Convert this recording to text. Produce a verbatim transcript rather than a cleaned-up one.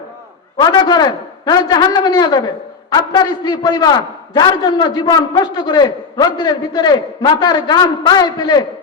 ওয়াদা করেন, নাহলে জাহান্নামে নিয়ে যাবে। আপনার স্ত্রী পরিবার যার জন্য জীবন কষ্ট করে রৌদ্রের ভিতরে মাথার গাম পায়ে ফেলে।